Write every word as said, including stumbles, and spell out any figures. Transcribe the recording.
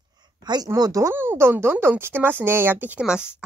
はい、もうどんどんどんどん来てますね。やってきてます。